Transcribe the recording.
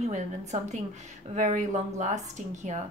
And something very long-lasting here.